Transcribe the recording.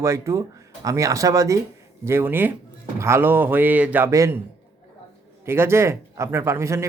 2। আমি আশাবাদী যে উনি ভালো হয়ে যাবেন। ঠিক আছে, আপনার পারমিশন।